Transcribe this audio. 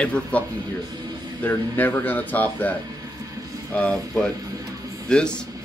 Ever fucking hear. They're never gonna top that. But this